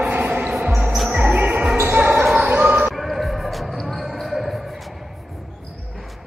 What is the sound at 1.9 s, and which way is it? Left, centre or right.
Basketball bounce, right.